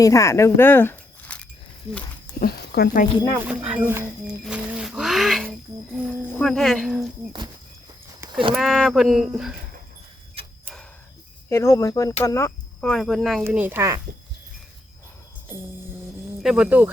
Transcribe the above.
นี่ถ่าเด้อเด้อ ก่อนไปกินน้ำก่อนไปลูก ว้าย ควันแท้ ขึ้นมาเพิ่น เฮ็ดโฮมให้เพิ่นก่อนเนาะพ่อให้เพิ่นนั่งอยู่นี่ถ่า ได้ประตู